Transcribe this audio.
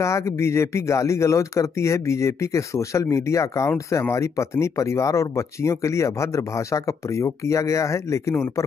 कहा कि बीजेपी गाली गलौज करती है। बीजेपी के social media account से हमारी पत्नी, परिवार और बच्चियों के लिए अभद्र भाषा का प्रयोग किया गया है, लेकिन उन पर।